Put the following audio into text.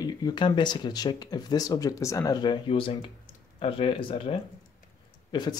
You can basically check if this object is an array using array isArray. If it's